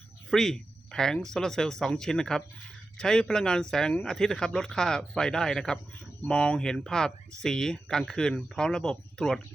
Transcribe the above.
ฟรีแผงโซลาร์เซลล์2ชิ้นนะครับ ใช้พลังงานแสงอาทิตย์นะครับลดค่าไฟได้นะครับ มองเห็นภาพสีกลางคืน พร้อมระบบตรวจ